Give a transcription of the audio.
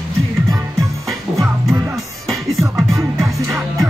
Yeah. Vibe with us. It's about two guys and hot.